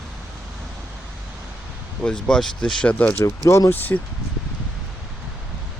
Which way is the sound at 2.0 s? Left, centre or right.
Centre.